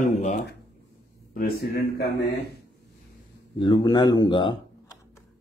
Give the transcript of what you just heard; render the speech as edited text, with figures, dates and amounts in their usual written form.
लूंगा, प्रेसिडेंट का मैं लुबना लूंगा।